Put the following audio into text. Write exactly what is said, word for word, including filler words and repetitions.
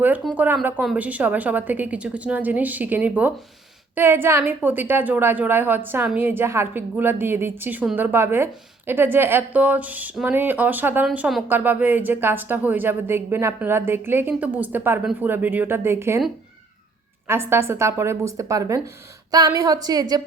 এরকম করে আমরা কম বেশি সবাই সবার থেকে কিছু কিছু না জিনিস শিখে নিব। তো এই যে আমি প্রতিটা জোড়ায় জোড়ায় হচ্ছে আমি এই যে হারপিকগুলো দিয়ে দিচ্ছি সুন্দরভাবে। এটা যে এত মানে অসাধারণ চমৎকারভাবে এই যে কাজটা হয়ে যাবে দেখবেন, আপনারা দেখলেই কিন্তু বুঝতে পারবেন, পুরো ভিডিওটা দেখেন আস্তে আস্তে তারপরে বুঝতে পারবেন। তা আমি হচ্ছে এই যে।